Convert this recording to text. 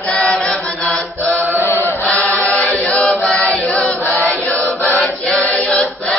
Даром на стол. Ай, люба, люба, люба, чаю.